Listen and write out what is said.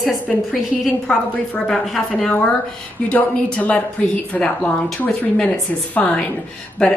Has been preheating probably for about half an hour. You don't need to let it preheat for that long. 2 or 3 minutes is fine, but